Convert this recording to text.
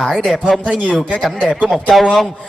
Ải đẹp không? Thấy nhiều cái cảnh đẹp của Mộc Châu không?